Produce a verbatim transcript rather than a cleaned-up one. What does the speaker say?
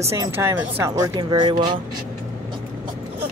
The same time, it's not working very well.